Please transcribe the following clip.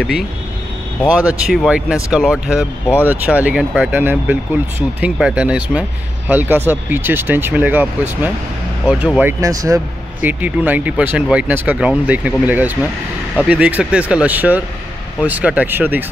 भी बहुत अच्छी वाइटनेस का लॉट है, बहुत अच्छा एलिगेंट पैटर्न है, बिल्कुल सूथिंग पैटर्न है। इसमें हल्का सा पीछे स्टेंच मिलेगा आपको इसमें, और जो वाइटनेस है 80 to 90% whiteness का ग्राउंड देखने को मिलेगा इसमें। आप ये देख सकते हैं इसका लश्चर और इसका टेक्सचर देख।